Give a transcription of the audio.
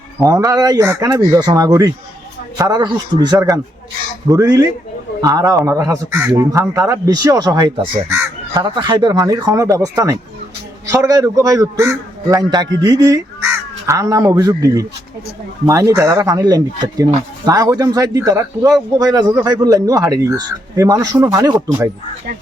অনারা ইয়ান এক্কানা বিবেচনা গরি তারারে সুষ্ঠু বিচারগান গরি দিলে আঁরা অনারার হাছে খুশি অইয়ুম। কারণ তারা বেশি অসহায়ত আছে এহন। তারা তো হাইবার ফানির হনো ব্যবস্থা নাই। সরকারি উগ্গা ফাইফত্তুন লাইন টাকি দি দি আঁর নাম অভিযোগ দিয়ে। মাইনে তারারে ফানির লাইন দিত ফাইত্তে ন। তাই হইতাম চাইদ্দি তারা পুরা উগ্গা ফাইফ আছে যে ফাইফর লাইন হাডি দিয়ে গেছে। এই মানুষগুনো ফানি হত্তুন হাইবো?